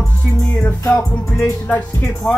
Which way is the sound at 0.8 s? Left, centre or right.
Left.